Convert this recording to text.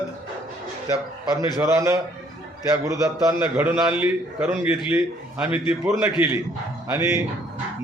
त्या परमेश्वरानं, त्या गुरुदत्तांना घडून आणली, करून घेतली, आम्ही ती पूर्ण केली आणि.